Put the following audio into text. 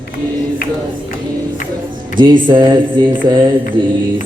Jesus, Jesus, Jesus.